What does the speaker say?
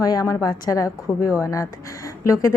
হয় আমার বাচ্চারা খুবই অনাথ। লোকেদের।